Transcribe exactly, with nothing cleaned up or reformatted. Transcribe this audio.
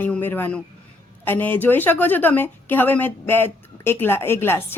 ઉમેરવાનું. અને જોઈ શકો છો તમે કે હવે મેં બે એક એક ગ્લાસ.